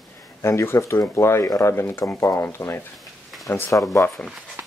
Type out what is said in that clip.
And you have to apply a rubbing compound on it and start buffing.